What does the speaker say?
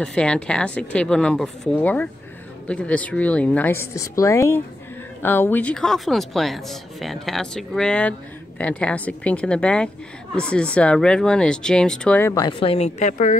A fantastic table number 4. Look at this really nice display. Ouija Coughlin's plants. Fantastic red, fantastic pink in the back. This is red one is James Toya by Flaming Pepper.